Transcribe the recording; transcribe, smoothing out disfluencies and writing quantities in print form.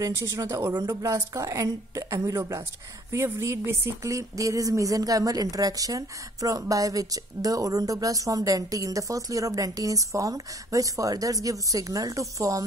Differentiation of the odontoblast ka and ameloblast. We have read basically there is mesenchymal interaction from by which the odontoblast form dentine. The first layer of dentine is formed, which further gives signal to form